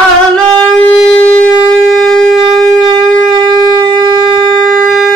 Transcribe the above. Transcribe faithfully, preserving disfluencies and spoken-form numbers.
عليه.